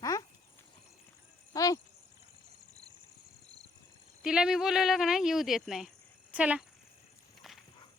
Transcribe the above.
हा होय, तिला मी बोलवलं का नाही येऊ देत नाही. चला.